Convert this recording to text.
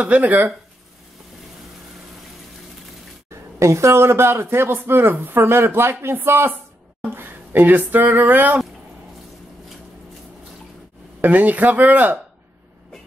Vinegar. And you throw in about a tablespoon of fermented black bean sauce. And you just stir it around. And then you cover it up.